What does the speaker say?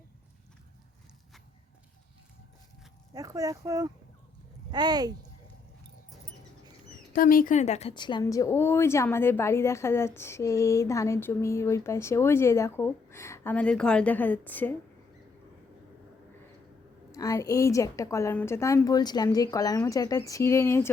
দেখো দেখো, এই তো আমি এখানে দেখাচ্ছিলাম যে ওই যে আমাদের বাড়ি দেখা যাচ্ছে, ধানের জমি ওই পাশে, ওই যে দেখো আমাদের ঘর দেখা যাচ্ছে। আর এই যে একটা কলার মোচা, তো আমি বলছিলাম যে এই কলার মোচাটা ছিঁড়ে নিয়ে।